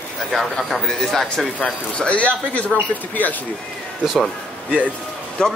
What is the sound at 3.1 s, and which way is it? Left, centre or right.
Speech, left.